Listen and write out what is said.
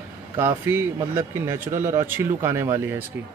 काफ़ी मतलब कि नेचुरल और अच्छी लुक आने वाली है इसकी।